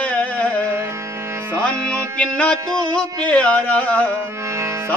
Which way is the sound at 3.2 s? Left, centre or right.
Centre.